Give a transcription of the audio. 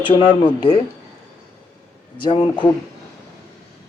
রচনার মধ্যে যেমন খুব।